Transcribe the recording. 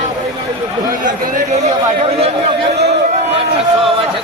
600.